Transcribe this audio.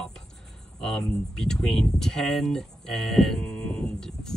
Between 10 and